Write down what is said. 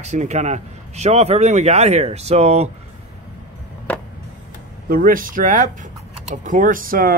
And kind of show off everything we got here. So the wrist strap, of course,